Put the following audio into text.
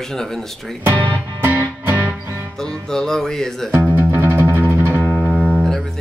Of In the Street. The low E is this, and everything.